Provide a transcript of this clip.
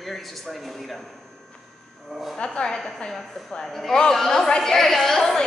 Here, he's just letting me lead him. That's all right. That's how he wants to play. There he goes. Oh, no, right there. There he goes.